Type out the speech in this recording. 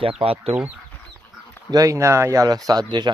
4. Găina i-a lăsat deja.